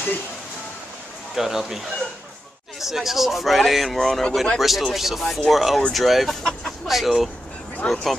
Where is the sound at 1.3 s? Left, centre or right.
Centre.